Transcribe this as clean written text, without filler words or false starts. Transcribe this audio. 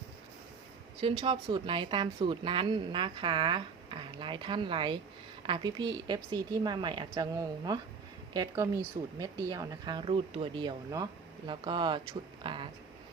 ชื่นชอบสูตรไหนตามสูตรนั้นนะคะหลายท่านหลาย พี่ๆ FC ที่มาใหม่อาจจะงงเนาะแอดก็มีสูตรเม็ดเดียวนะคะ รูดตัวเดียวเนาะแล้วก็ชุด